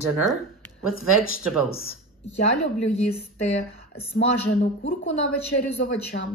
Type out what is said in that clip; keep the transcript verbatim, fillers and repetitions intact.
Dinner with vegetables. Я люблю їсти смажену курку на вечерю з овочами.